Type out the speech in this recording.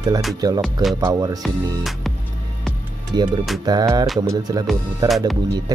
Setelah dicolok ke power sini, dia berputar, kemudian setelah berputar ada bunyi.